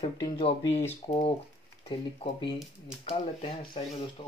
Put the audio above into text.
15 जो अभी इसको थैली को अभी निकाल लेते हैं साइड में दोस्तों।